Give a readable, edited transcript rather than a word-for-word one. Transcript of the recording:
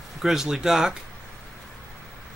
Grizzly Duck.